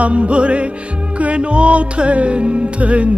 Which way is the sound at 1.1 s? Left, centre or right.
Right.